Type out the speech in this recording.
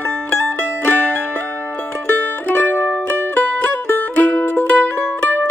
(no speech)